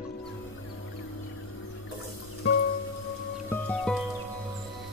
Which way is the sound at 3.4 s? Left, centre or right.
Centre.